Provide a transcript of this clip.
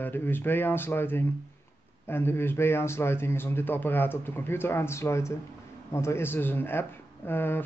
De USB-aansluiting. En de USB-aansluiting is om dit apparaat op de computer aan te sluiten. Want er is dus een app.